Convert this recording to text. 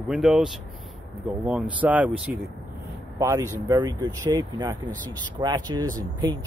Windows. We go along the side, we see the body's in very good shape. You're not going to see scratches and paint.